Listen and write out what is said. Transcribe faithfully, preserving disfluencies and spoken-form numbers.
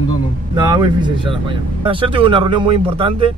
No, es muy difícil ya la España. Ayer tuve una reunión muy importante.